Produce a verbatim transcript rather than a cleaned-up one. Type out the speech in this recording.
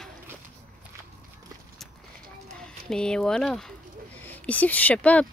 Mais voilà. Ici, je sais pas.